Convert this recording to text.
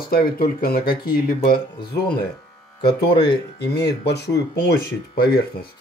Ставить только на какие-либо зоны, которые имеют большую площадь поверхности.